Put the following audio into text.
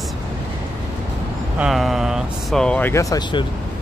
So I guess I should